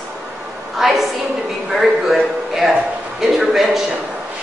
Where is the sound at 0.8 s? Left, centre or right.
Centre.